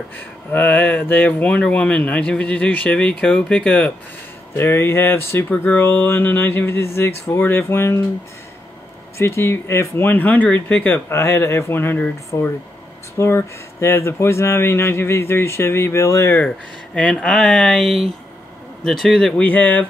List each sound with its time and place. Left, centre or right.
0.5 s speech: left
4.6 s speech: left
5.5 s speech: left
9.2 s speech: left
11.1 s speech: left
16.4 s speech: centre
19.4 s speech: left